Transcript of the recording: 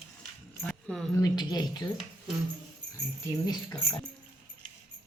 मीठ घ्यायचं आणि ते मिक्स.